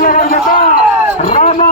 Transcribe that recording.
Rama.